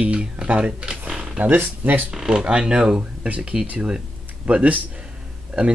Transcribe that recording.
About it. Now this next book, I know there's a key to it, but this, I mean,